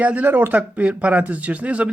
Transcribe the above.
Geldiler, ortak bir parantez içerisinde yazabiliriz.